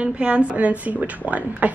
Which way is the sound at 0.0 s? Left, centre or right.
Right.